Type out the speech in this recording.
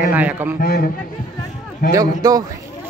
Lai a kom. Dok do.